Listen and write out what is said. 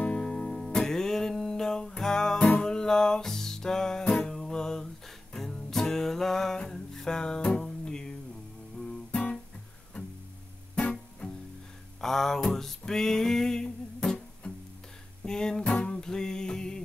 Didn't know how lost I was until I found you. I was beat, incomplete.